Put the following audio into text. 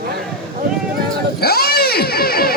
ఏయ్!